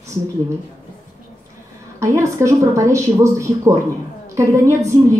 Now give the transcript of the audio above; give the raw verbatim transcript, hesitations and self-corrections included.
Сметливый. А я расскажу про парящие в воздухе корни. Когда нет земли.